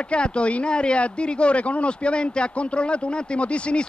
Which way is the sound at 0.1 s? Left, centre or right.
Left.